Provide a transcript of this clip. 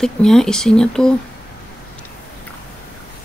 Sticknya isinya tuh.